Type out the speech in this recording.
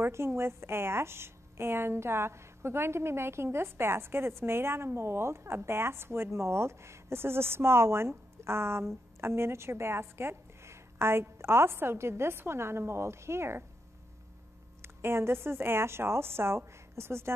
Working with ash, and we're going to be making this basket. It's made on a mold, a basswood mold. This is a small one, a miniature basket. I also did this one on a mold here, and this is ash also. This was done.